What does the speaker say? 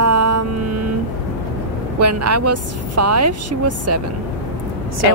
When I was 5, she was 7. So.